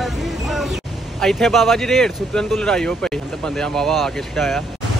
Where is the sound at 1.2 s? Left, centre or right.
Centre.